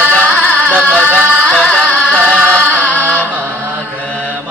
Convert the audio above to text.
The ప the ప the.